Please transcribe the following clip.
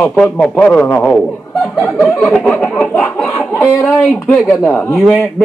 Put my putter in a hole. It ain't big enough. You ain't.